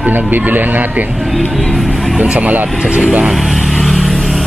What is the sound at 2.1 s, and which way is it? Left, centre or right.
Speech, right.